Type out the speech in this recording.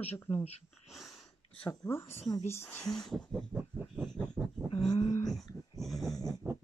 Ножик нужен. Согласна вести.